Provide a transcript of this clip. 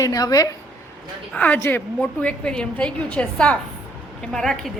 અને હવે આજે મોટું એક્વેરિયમ થઈ ગયું છે સાફ, એમાં રાખી દે.